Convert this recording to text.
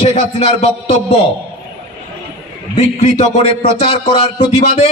শেখ হাসিনার বক্তব্য বিকৃত করে প্রচার করার প্রতিবাদে।